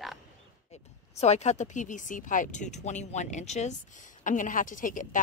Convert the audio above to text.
So I cut the PVC pipe to 21 inches. I'm gonna have to take it back.